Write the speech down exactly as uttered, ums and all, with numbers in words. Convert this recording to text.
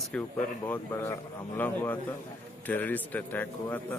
के ऊपर बहुत बड़ा हमला हुआ था, टेररिस्ट अटैक हुआ था।